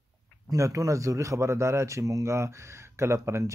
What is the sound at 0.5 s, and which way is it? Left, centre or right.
A man's voice, right.